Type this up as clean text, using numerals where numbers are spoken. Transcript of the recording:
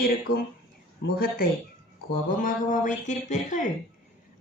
இருக்கும்? முகத்தை கோபமாகவா வைத்திருப்பீர்கள்?